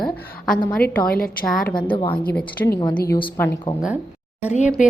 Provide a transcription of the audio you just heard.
அந்த மாதிரி டாய்லெட் சேர் வந்து வாங்கி வச்சுட்டு நீங்கள் வந்து யூஸ் பண்ணிக்கோங்க. நிறைய பேர்.